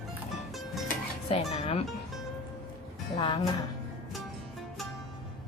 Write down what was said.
ใส่น้ำ ล้างนะคะ